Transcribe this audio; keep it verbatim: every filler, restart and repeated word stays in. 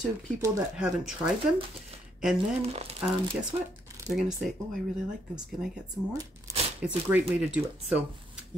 To people that haven't tried them. And then um, guess what? They're gonna say, oh, I really like those. Can I get some more? It's a great way to do it. So.